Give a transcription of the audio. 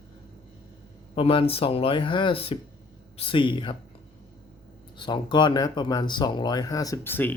ประมาณ 254 ครับ 2 ก้อนนะ ประมาณ 254